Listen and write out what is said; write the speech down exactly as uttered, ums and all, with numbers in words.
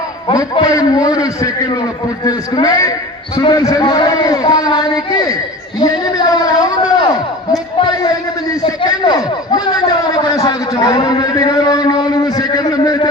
ముప్పై మూడు సెకండ్లు పూర్తి చేసుకున్నాయి. సుదర్శన్ గారు. స్థానానికి ఎనిమిదవ రౌండ్ లో ముప్పై ఎనిమిది సెకండ్లు ముందంజలో కొనసాగుతున్నారు. రెడ్డి గారు నాలుగు సెకండ్ల.